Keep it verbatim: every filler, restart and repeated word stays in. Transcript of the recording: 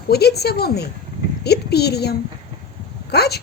Знаходяться вони під пір'ям. Качка.